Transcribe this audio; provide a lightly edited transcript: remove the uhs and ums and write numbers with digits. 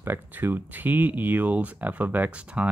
Respect to t yields f of x times